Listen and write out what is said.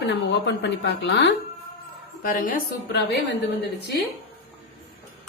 நம்ம ஓபன் பண்ணி பார்க்கலாம். பாருங்க, சூப்பராகவே வெந்து வந்துடுச்சு.